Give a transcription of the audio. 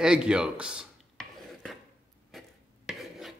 Egg yolks.